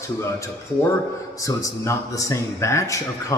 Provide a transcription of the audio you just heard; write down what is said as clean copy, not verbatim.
To pour, so it's not the same batch of